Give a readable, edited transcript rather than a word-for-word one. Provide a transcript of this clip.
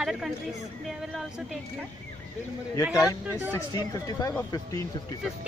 Other countries, they will also take part. Your time is 16:55 or 15:55?